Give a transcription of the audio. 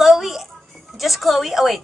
Chloe, just Chloe. Oh wait.